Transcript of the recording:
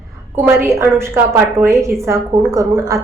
कुमारी अनुष्का पाटोळे हिचा खून करून.